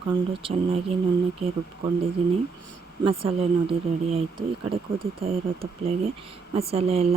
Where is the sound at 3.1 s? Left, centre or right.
Centre.